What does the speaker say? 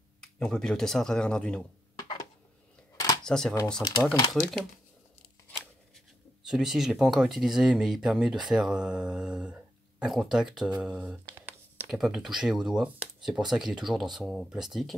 Et on peut piloter ça à travers un Arduino. Ça, c'est vraiment sympa comme truc. Celui-ci, je ne l'ai pas encore utilisé, mais il permet de faire un contact capable de toucher au doigt. C'est pour ça qu'il est toujours dans son plastique.